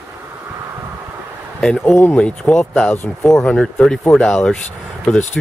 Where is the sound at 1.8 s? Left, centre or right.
Left.